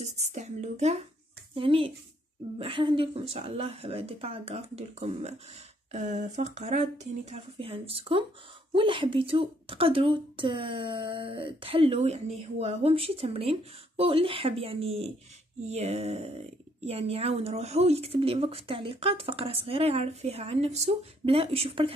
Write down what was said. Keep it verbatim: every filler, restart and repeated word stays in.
تستعملوا كاع. يعني إحنا ندير لكم ان شاء الله des paragraphes، ندير لكم آه، فقرات يعني تعرفوا فيها نفسكم، ولا حبيتوا تقدروا تحلوا. يعني هو هو ماشي تمرين، هو اللي حب يعني يعني يعاون روحه يكتب لي برك في التعليقات فقرة صغيرة يعرف فيها عن نفسه بلا يشوف برك.